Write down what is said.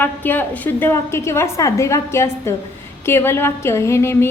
वाक्य शुद्ध वाक्य किंवा साधे वाक्य असतं. केवल वाक्य हे नेहमी.